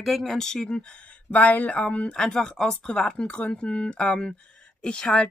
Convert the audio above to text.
Dagegen entschieden, weil einfach aus privaten Gründen ich halt